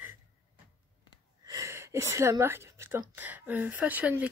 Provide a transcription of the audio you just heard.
Et c'est la marque, putain, Fashion.